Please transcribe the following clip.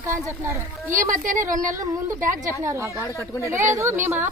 అని చెప్పినారు. ఈ మధ్యనే 2 నెలల ముందు బ్యాగ్ చెప్పినారు. లేదు మేము.